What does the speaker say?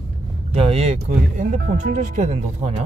야, 얘 그 핸드폰 충전시켜야 되는데 어떡하냐?